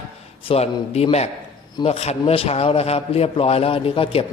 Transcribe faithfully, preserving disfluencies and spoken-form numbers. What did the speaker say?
ส่วน D-Max เมื่อคันเมื่อเช้านะครับ เรียบร้อยแล้วอันนี้ก็เก็บ